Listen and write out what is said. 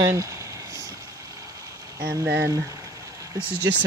And then this is just